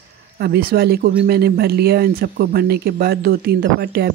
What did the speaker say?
अब इस वाले को भी मैंने भर लिया। इन सबको भरने के बाद 2-3 दफ़ा टैप।